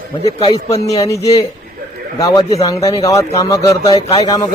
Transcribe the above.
म्हणजे काहीच पण नाही. आणि जे गावात जे सांगता मी गावात कामं करताय, काय कामं?